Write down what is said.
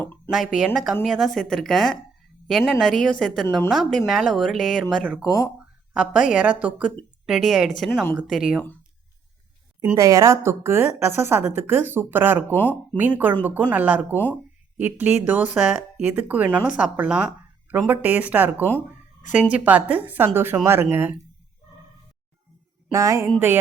நான் இப்போ எண்ணெய் கம்மியாக தான் சேர்த்துருக்கேன். எண்ணெய் நிறைய சேர்த்துருந்தோம்னா அப்படியே மேலே ஒரு லேயர் மாதிரி இருக்கும். அப்போ எறா தொக்கு ரெடி ஆயிடுச்சுன்னு நமக்கு தெரியும். இந்த எறா தொக்கு ரச சாதத்துக்கு சூப்பராக இருக்கும். மீன் குழம்புக்கும் நல்லாயிருக்கும். இட்லி, தோசை எதுக்கு வேணாலும் சாப்பிட்லாம். ரொம்ப டேஸ்ட்டாக இருக்கும். செஞ்சு பார்த்து சந்தோஷமாக இருங்க. நான் இந்த